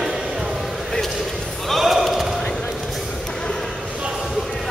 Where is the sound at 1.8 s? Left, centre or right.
Centre.